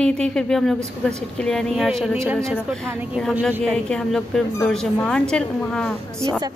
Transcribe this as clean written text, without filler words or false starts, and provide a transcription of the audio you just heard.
नहीं थी, फिर भी हम लोग इसको घसीट के लिए नहीं यार चलो चलो चलो। फिर हम लोग ये है कि हम लोग फिर बुर्जुमान चल वहाँ।